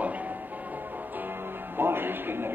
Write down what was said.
Buyers can